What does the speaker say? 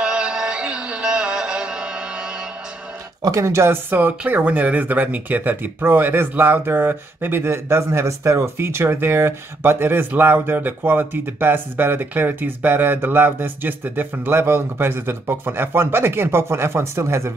Okay, ninjas, so clear winner it is the Redmi K30 Pro. It is louder, maybe it doesn't have a stereo feature there, but it is louder, the quality, the bass is better, the clarity is better, the loudness just a different level in comparison to the Pocophone F1. But again, Pocophone F1 still has a